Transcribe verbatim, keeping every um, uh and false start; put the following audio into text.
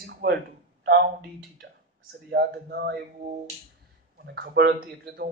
Equal to tau d theta. Sir, યાદ ન આવ્યું? મને ખબર હતી એટલે તો.